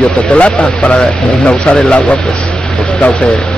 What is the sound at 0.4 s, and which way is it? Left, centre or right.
Speech, left.